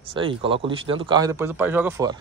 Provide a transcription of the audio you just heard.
Isso aí, coloca o lixo dentro do carro e depois o pai joga fora.